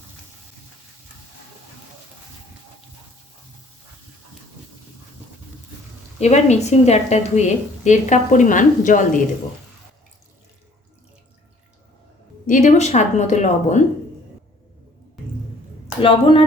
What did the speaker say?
এবার মিক্সিং জারটা ধুয়ে 1.5 কাপ পরিমাণ জল দিয়ে দেব। দিয়ে দেবো স্বাদ মতো লবণ। লবণ আর